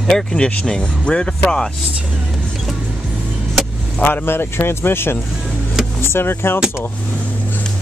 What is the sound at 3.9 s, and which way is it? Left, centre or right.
Speech, left.